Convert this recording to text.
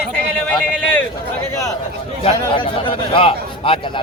1000।